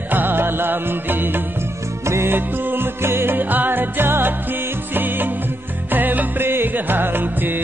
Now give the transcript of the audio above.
Alam di netum ke arja thipsi hempreg hangke.